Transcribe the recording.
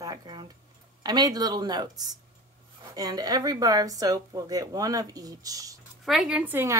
Background. I made little notes, and every bar of soap will get one of each. Fragrancing